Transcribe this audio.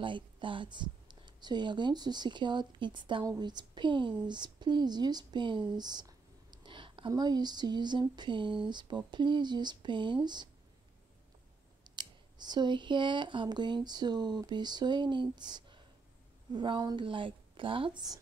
Like that. So you're going to secure it down with pins. Please use pins. I'm not used to using pins, but please use pins. So here I'm going to be sewing it round like that.